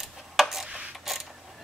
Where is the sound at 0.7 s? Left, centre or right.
Centre.